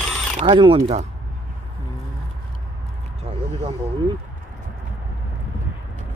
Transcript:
막아주는 겁니다. 자, 여기도 한번.